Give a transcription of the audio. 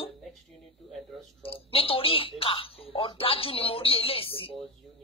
Nítorí ìkà ọ̀dájú ni mo rí eléyìí sí.